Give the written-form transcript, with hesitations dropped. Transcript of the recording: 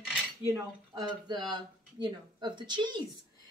you know, of the cheese.